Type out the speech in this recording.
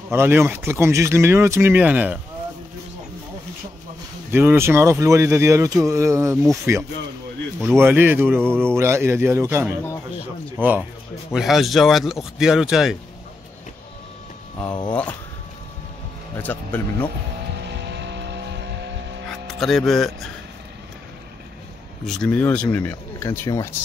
راه اليوم حط لكم 2 المليون و800 هنايا. ديروا له شي معروف، الوالدة ديالو موفيه والوالد والعائلة ديالو كامل، واه والحاجة واحد الأخت ديالو تاهي. ها هو يتقبل منه. حط تقريبا 2 المليون و800، كانت فيهم واحد.